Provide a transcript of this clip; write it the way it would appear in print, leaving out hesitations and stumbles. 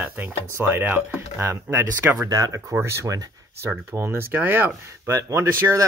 That thing can slide out. And I discovered that, of course, when I started pulling this guy out. But wanted to share that.